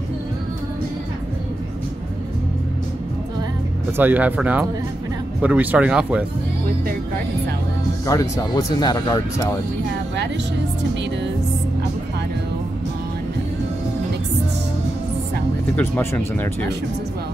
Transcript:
That's all I have. That's all you have for now? That's all I have for now. What are we starting off with? With their garden salad. Garden salad. What's in that, a garden salad? We have radishes, tomatoes, avocado on mixed salad. I think there's mushrooms in there too. Mushrooms as well.